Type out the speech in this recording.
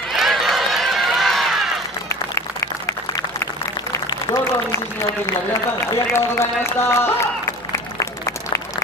京都西陣の皆さん、ありがとうございました。